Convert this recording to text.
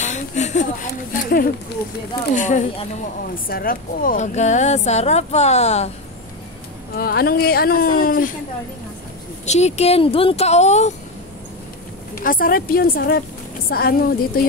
Ano daw, yung ube daw. Oh, ano mo, oh, sarap oh. Aga, sarap ah. Oh, anong Chicken, darling, nasa chicken? Chicken, dun ka oh. Ah, sarap yun, sarap. Sa ano, dito.